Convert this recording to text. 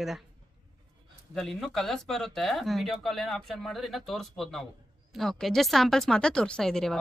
ಇದೆ. ಇದ್ರಲ್ಲಿ ಇನ್ನೂ ಕಲರ್ಸ್ ಬರುತ್ತೆ. ವಿಡಿಯೋ ಕಾಲ್ ಏನೋ ಆಪ್ಷನ್ ಮಾಡಿದ್ರೆ ಇನ್ನ ತೋರಿಸ್ಬೋದು ನಾವು. Okay, just samples ಮಾತ್ರ ತೋರಿಸ್ತಾ ಇದೀರಿ ಇವಾಗ.